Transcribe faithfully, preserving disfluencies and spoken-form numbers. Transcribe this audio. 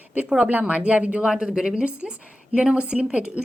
Bir problem var. Diğer videolarda da görebilirsiniz. Lenovo SlimPad üç.